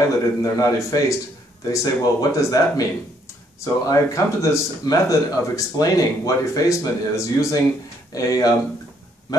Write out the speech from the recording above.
Dilated and they're not effaced, they say, well, what does that mean? So I come to this method of explaining what effacement is using a